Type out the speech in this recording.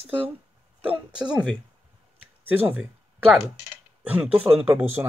Então, vocês vão ver. Vocês vão ver. Claro, eu não estou falando para Bolsonaro.